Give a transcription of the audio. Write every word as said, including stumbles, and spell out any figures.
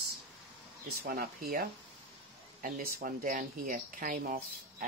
This one up here and this one down here came off.